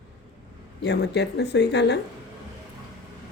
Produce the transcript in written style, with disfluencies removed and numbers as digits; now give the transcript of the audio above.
या मोत्यातनं सुई घाला.